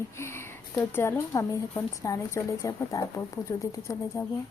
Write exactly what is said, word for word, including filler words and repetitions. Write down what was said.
তো চলো, আমি এখন স্নানে চলে যাব, তারপর পুজো দিতে চলে যাব।